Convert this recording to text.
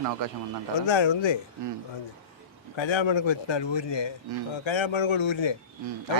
అవకాశం ఉందంటారా? ఉంది. ఉంది. కళ్యాణ్ వచ్చినాడు ఊరినే, కళ్యాణ్ కూడా ఊరినే.